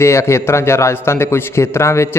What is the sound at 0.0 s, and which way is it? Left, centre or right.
A man's voice, left.